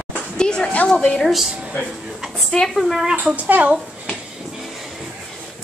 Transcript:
These are elevators at Stanford Marriott Hotel.